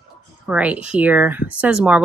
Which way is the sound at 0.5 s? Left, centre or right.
Centre.